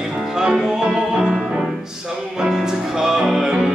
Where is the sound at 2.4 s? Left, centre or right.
Centre.